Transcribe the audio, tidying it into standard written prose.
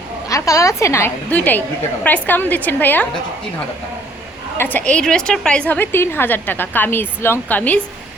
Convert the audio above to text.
আর colour আছে না? দুইটাই। দুইটা colour। Price কেমন দিচ্ছেন ভাইয়া? এটা হচ্ছে 3000 টাকা। আচ্ছা, এই ড্রেসটার প্রাইস হবে 3000 টাকা। কামিজ, লং কামিজ।